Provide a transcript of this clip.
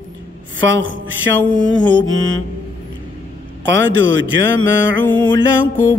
فاخشوهم قد جمعوا لكم.